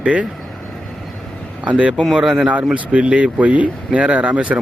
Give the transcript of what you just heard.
அந்த எப்போ போகிற அந்த நார்மல் ஸ்பீட்லேயே போய் நேராக ராமேஸ்வரம்.